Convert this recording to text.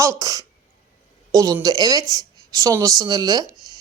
Halk olundu. Evet, sonlu sınırlı.